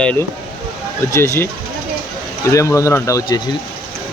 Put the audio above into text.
వచ్చేసి 2300 అంట వచ్చేసి.